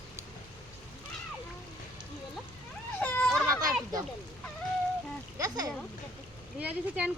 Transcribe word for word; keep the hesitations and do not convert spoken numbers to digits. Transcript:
ওর মাথায় একটু দাও। গেছে? দিয়ে দিছি।